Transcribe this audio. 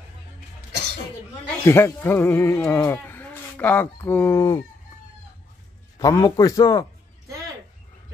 까꿍, 까꿍. 밥 먹고 있어? Sir.